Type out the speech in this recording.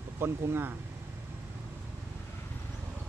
ប្រពន្ធគូងា។